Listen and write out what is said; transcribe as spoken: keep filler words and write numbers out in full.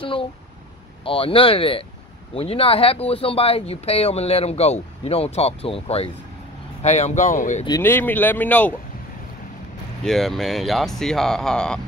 Or none of that. When you're not happy with somebody, you pay them and let them go. You don't talk to them crazy. Hey, I'm gone. If you need me, let me know. Yeah, man. Y'all see how, how